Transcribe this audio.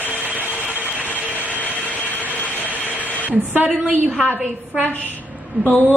And suddenly you have a fresh,